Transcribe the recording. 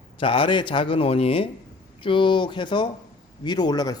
자, 아래 작은 원이 쭉 해서 위로 올라갈.